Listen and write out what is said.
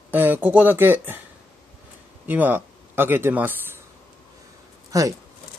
ここだけ今開けてます。はい。